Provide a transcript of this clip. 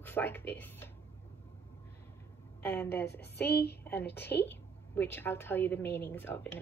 Looks like this. And there's a C and a T, which I'll tell you the meanings of in a